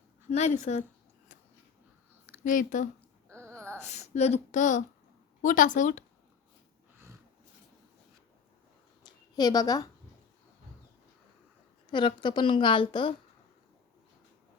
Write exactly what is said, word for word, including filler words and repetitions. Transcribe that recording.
नाही दिसत. ये इथं लय दुखतं. उठ असं उठ. हे बघा, रक्त पण घालतं.